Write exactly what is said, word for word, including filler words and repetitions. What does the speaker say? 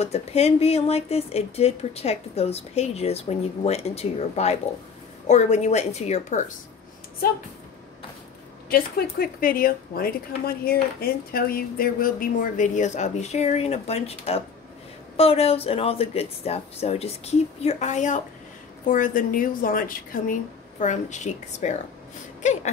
With the pin being like this, it did protect those pages when you went into your Bible or when you went into your purse. So just quick, quick video. Wanted to come on here and tell you there will be more videos. I'll be sharing a bunch of photos and all the good stuff. So just keep your eye out for the new launch coming from Chic Sparrow. Okay.